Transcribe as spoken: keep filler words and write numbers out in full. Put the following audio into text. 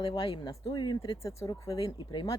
Заливаємо, настоюємо тридцять-сорок хвилин і приймати.